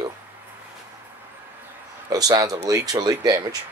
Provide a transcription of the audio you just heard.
No signs of leaks or leak damage.